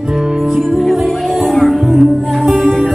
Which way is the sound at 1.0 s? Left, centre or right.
Centre.